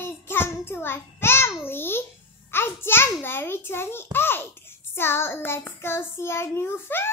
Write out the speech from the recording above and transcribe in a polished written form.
Come to our family at January 28th. So let's go see our new family.